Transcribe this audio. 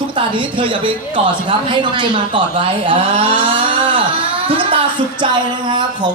ตุ๊กตานี้เธออย่าไปกอดสิครับ ให้น้องเจมากอดไว้ ตุ๊กตาสุขใจนะครับของ